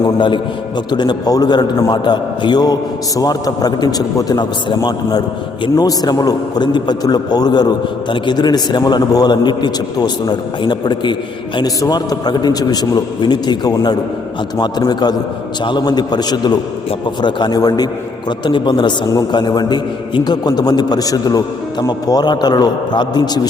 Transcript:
ఉండాలి. భక్తుడైన పౌలు గారు అంటున్న మాట, అయ్యో సువార్త ప్రకటించకపోతే నాకు శ్రమ అంటున్నాడు. ఎన్నో శ్రమలు కొరింథీ పత్రికలో పౌలు గారు తనకు ఎదురైన శ్రమల అనుభవాలన్నింటినీ చెప్తూ వస్తున్నాడు. అయినప్పటికీ ఆయన సువార్త ప్రకటించే విషయంలో వెనుతీయక ఉన్నాడు. అంత మాత్రమే కాదు, చాలామంది పరిశుద్ధులు, ఎపఫ్రా కానివ్వండి, క్రొత్త నిబంధన సంఘం కానివ్వండి, ఇంకా కొంతమంది పరిశుద్ధులు తమ పోరాటాలలో ప్రార్థించే